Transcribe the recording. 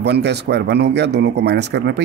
1 का स्क्वायर 1 हो गया, दोनों को माइनस करने पे।